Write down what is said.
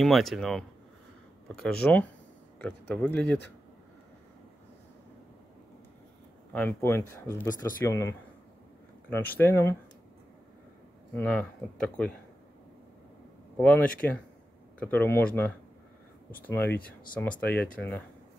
Внимательно вам покажу, как это выглядит. Aimpoint с быстросъемным кронштейном на вот такой планочке, которую можно установить самостоятельно.